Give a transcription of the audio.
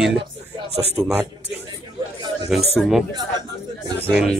Sòs tomat, nou jwenn somon, nou jwenn.